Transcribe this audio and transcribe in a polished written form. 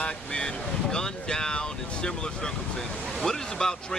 Black men gunned down in similar circumstances. What is about?